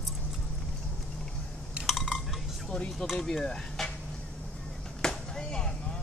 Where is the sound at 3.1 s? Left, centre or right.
Centre.